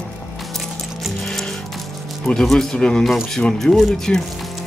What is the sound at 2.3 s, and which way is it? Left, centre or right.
A man's voice, centre.